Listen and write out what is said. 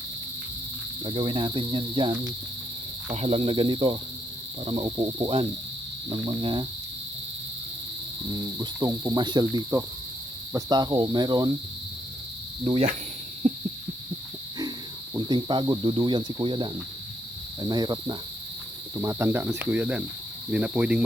Gagawin natin yan dyan, pahalang na ganito para maupo-upuan ng mga gustong pumasyal dito. Basta ako, meron duyan. Kunting pagod, duduyan si Kuya Dan. Ay mahirap na. Tumatanda na si Kuya Dan. Hindi na pwedeng.